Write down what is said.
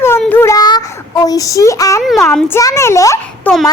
বন্ধুরা, Oishi and mom চ্যানেলে।